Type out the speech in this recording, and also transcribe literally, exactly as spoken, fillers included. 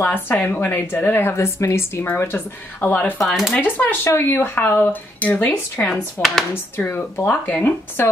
Last time when I did it, I have this mini steamer, which is a lot of fun. And I just want to show you how your lace transforms through blocking. So